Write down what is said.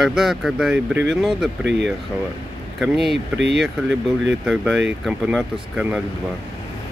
Тогда, когда и Бревенода приехала, ко мне и приехали были тогда и Кампонатус 02.